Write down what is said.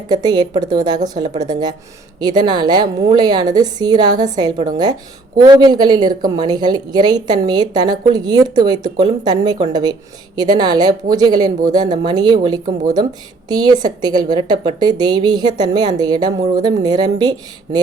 இணக்கத்தை ஏற்படுத்துவதாக சொல்லப்படுதுங்க. இதனால் மூளையானது சீராக செயல்படுங்க. கோவில்களில் இருக்கும் மணிகள் இறைத்தன்மையை தனக்குள் ஈர்த்து வைத்துக்கொள்ளும் தன்மை கொண்டவை. இதனால் பூஜைகளின் போது அந்த மணியை ஒலிக்கும் போதும் தீய சக்திகள் விரட்டப்பட்டு தெய்வீக தன்மை அந்த இடம் முழுவதும் நிரம்பி.